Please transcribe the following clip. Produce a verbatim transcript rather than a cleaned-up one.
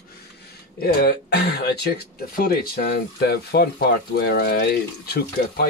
Yeah, I checked the footage and the fun part where I took a pipe.